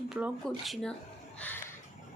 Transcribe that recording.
Blog করছি না।